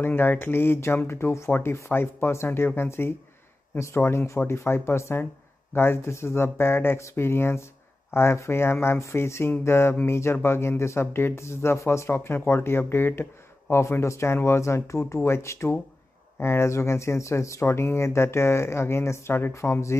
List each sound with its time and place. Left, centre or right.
0.0 s speech: left